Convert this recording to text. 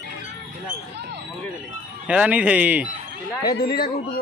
ହେଟା ନି ଥାଇ। ଏ ଦୁଲିଟା।